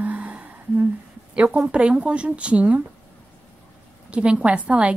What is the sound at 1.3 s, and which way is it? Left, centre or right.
Speech, right.